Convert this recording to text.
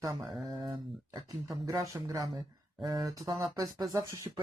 Jakim tam graczem gramy, to tam na PSP zawsze się